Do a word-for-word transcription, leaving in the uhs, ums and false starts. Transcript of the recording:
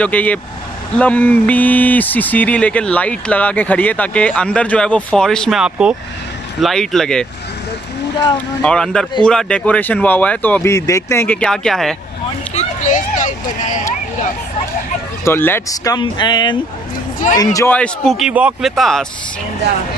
जो कि ये लंबी सी सीढ़ी लेके लाइट लगा के खड़ी है ताकि अंदर जो है वो फॉरेस्ट में आपको लाइट लगे। पूरा और अंदर पूरा डेकोरेशन हुआ हुआ है। तो अभी देखते हैं कि क्या क्या है। Haunted place type बनाया है पूरा। तो let's come and enjoy spooky walk with us.